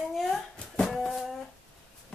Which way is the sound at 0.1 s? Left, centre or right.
Centre.